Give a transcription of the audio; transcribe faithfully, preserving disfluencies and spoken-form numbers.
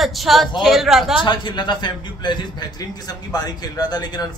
अच्छा खेल रहा था। अच्छा खेल रहा था Faf du Plessis, बेहतरीन किस्म की बारी खेल रहा था, लेकिन।